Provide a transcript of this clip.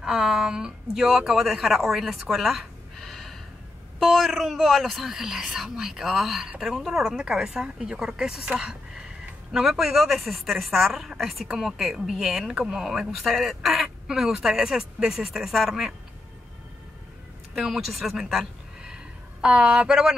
Yo acabo de dejar a Ori en la escuela. Voy rumbo a Los Ángeles. Oh my God. Traigo un dolorón de cabeza y yo creo que eso es... No me he podido desestresar así como que bien, como me gustaría desestresarme. Tengo mucho estrés mental. Pero bueno.